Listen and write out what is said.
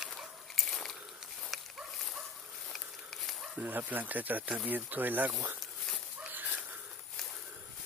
La planta de tratamiento del agua.